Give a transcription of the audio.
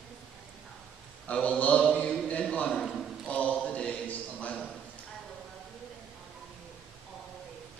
And in health. I will love you and honor you all the days of my life. I will love you and honor you all the days.